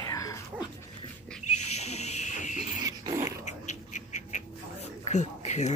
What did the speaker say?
Good girl.